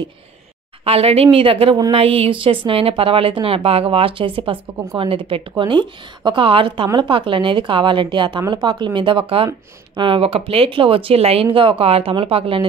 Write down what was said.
Already మీ దగ్గర ఉన్నాయి, use చేసినవైనా పర్వాలేదు. బాగా వాష్ చేసి పసుపు కుంకుమ అనేది పెట్టుకొని ఒక 6 తమలపాకులు అనేది కావాలండి. ఆ తమలపాకుల మీద ఒక ప్లేట్లో వచ్చి లైన్గా ఒక 6 తమలపాకులు అనేది.